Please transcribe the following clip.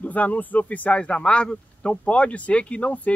Dos anúncios oficiais da Marvel, então pode ser que não seja.